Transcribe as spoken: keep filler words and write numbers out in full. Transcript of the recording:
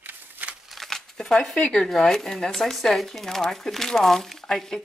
If I figured right, and as I said, you know, I could be wrong, I, it